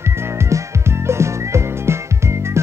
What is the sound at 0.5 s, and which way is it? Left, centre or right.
Music, right.